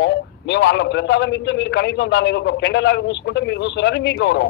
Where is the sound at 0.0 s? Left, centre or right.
Left.